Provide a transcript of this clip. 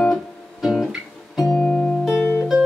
(no speech)